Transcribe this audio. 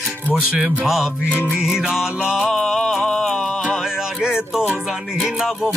বসে ভাবি নিরালায়, আগে তো জানি না গো।